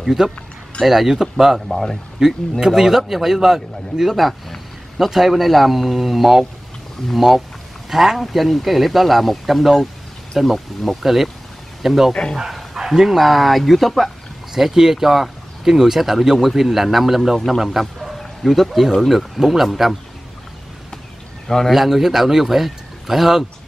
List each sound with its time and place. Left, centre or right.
0.0 s speech: centre
1.7 s speech: centre
2.2 s a man's voice: centre
12.1 s speech: centre
12.4 s a man's voice: centre
14.5 s a man's voice: centre
21.5 s speech: centre
21.7 s a man's voice: centre